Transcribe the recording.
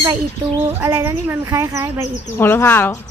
ใบอีตูอะไรนะที่มันคล้ายๆใบอีตู โหระพาเหรอ